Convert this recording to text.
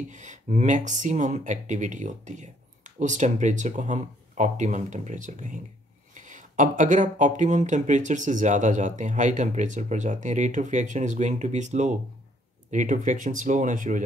Maximum activity होती है, उस टेम्परेचर को हम ऑप्टिमम टेम्परेचर कहेंगे। अब अगर आप ऑप्टिमम टेम्परेचर से ज़्यादा जाते हैं, हाई टेम्परेचर पर जाते हैं, rate of reaction is going to be slow, rate of reaction slow होना शुरू हो।